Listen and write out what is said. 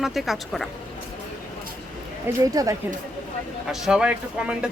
ওড়নাতে কাজ করা। এই যে এটা দেখেন। আর সবাই একটু কমেন্টে।